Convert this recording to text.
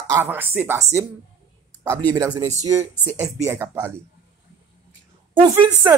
Avanse pase m. Pa bliye, medam e mesye, se FBI k ap pale. Ou vin.